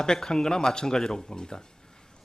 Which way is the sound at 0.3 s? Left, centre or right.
Left.